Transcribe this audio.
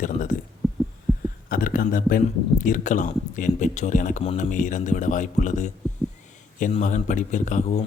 இருந்தது. அதற்கு அந்த பெண், இருக்கலாம், என் பெற்றோர் எனக்கு முன்னமே இறந்துவிட வாய்ப்புள்ளது. என் மகன் படிப்பிற்காகவும்.